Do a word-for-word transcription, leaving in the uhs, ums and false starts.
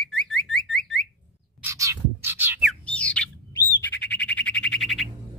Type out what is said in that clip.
(no speech)